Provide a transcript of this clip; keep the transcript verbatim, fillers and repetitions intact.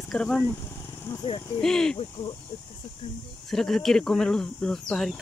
Escarbando. No sé a qué hueco está sacando. ¿Será que se quiere comer los, los pajaritos?